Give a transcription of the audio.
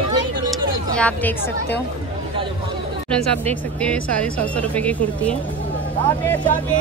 ये आप देख सकते हो। फ्रेंड्स आप देख सकते हो ये सारी 100-100 रुपये की कुर्ती है।